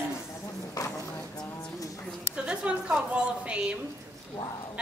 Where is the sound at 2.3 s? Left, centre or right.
Centre.